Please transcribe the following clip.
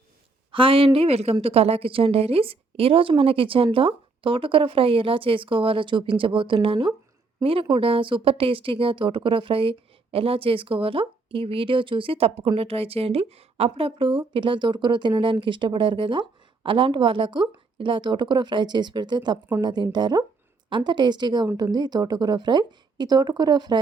Hi అండి, welcome to Kala kitchen diaries. ఈరోజు మన కిచెన్లో తోటకూర ఫ్రై ఎలా చేసుకోవాలో చూపించబోతున్నాను. మీరు కూడా సూపర్ టేస్టీగా తోటకూర ఫ్రై ఎలా చేసుకోవాలో ఈ వీడియో చూసి తప్పకుండా ట్రై చేయండి. అప్పుడప్పుడు పిల్లలు తోటకూర తినడానికి ఇష్టపడరు కదా, అలాంటి వాళ్ళకు ఇలా తోటకూర ఫ్రై చేసి పెడితే తప్పకుండా తింటారు. అంత టేస్టీగా ఉంటుంది ఈ తోటకూర ఫ్రై. ఈ తోటకూర ఫ్రై.